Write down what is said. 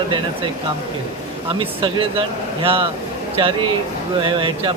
देण्याचं एक काम केलं. आम्ही सगळेजण ह्या चारी ह्याच्या.